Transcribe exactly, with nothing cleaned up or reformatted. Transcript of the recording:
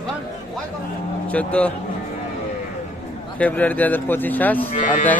চোদ্দ ফেব্রুয়ারি দুই হাজার পঁচিশ আজ। আর দেখা।